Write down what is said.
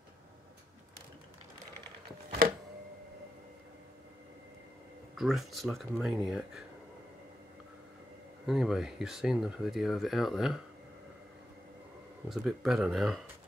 Drifts like a maniac. Anyway, you've seen the video of it out there. It's a bit better now.